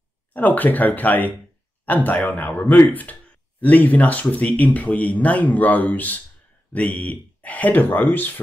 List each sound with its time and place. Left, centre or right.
0.3 s speech: left